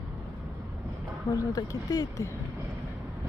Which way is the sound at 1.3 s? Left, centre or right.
Left.